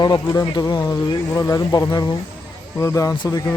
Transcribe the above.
Upload ചെയ്യാൻ പറ്റാത്തതാണ്. ഇവിടെ എല്ലാവരും പറഞ്ഞായിരുന്നു ഇവിടെ ഡാൻസ് കളിക്കുന്ന.